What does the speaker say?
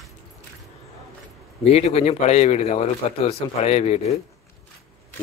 வீடு கொஞ்சம் பழைய வீடு தான், ஒரு 10 வருஷம் பழைய வீடு.